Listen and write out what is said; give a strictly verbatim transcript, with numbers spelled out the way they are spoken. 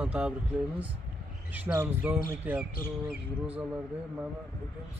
Tabriklaymiz. Ishlarimiz davom etyapti. Ro'zalarda mana bugun.